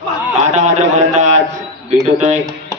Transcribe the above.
आता मात्र फलंदाज बीट होतोय.